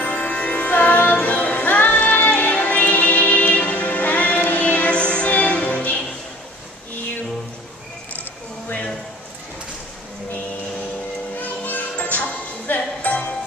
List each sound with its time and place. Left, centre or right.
0.0 s music: left
8.6 s a sound: left
11.3 s music: left